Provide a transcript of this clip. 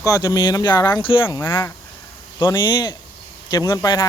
ก็จะมีน้ำยาล้างเครื่องนะฮะ ตัวนี้เก็บเงินปลายทาง